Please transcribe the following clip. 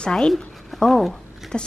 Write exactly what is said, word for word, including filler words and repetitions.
Side. Oh, tas